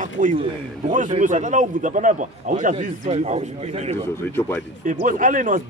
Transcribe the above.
Iwe, because zvimwe zvatada kubvunza panapa hauchazvizivi. Ndizvozvo, ichokwadi. Because Allen was.